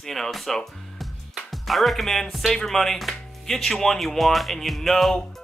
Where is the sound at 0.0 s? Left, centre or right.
Centre.